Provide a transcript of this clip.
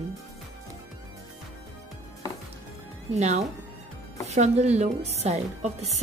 Now, from the lower side of the